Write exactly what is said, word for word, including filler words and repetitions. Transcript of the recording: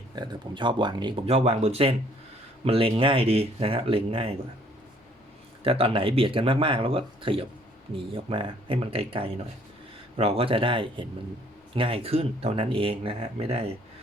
แต่ผมชอบวางนี้ ผมชอบวางบนเส้น มันเล็งง่ายดีนะฮะเล็งง่ายกว่า แต่ตอนไหนเบียดกันมากๆเราก็ขยับหนีออกมาให้มันไกลๆหน่อย เราก็จะได้เห็นมันง่ายขึ้นเท่านั้นเองนะฮะไม่ได้